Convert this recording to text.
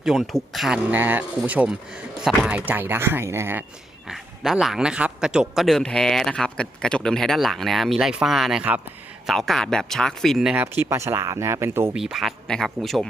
ยนต์ทุกคันนะฮะคุณผู้ชมสบายใจได้นะฮะ อ่ะด้านหลังนะครับ กระจกก็เดิมแท้นะครับกระจกเดิมแท้ด้านหลังนะมีไล่ฝ้านะครับเสาอากาศแบบ shark fin นะครับขี้ปลาฉลามนะฮะเป็นตัว V พัดนะครับคุณผู้ชม